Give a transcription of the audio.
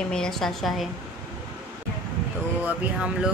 मेरा चाचा है। तो अभी हम लोग।